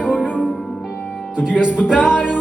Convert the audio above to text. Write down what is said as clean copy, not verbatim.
Тоді я спитаю.